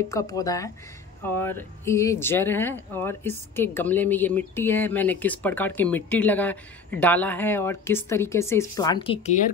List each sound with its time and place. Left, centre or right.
0.1 s speech: centre